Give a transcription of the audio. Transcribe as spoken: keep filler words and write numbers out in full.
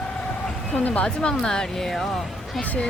저는 마지막 날이에요. 사실.